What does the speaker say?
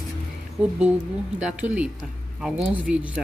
O bulbo da tulipa. Alguns vídeos.